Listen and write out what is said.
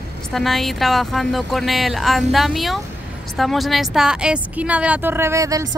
Están ahí trabajando con el andamio. Estamos en esta esquina de la Torre B del